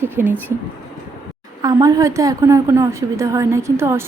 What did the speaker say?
শিখে নিয়েছি। আমার হয়তো এখন আর কোনো অসুবিধা হয় না, কিন্তু।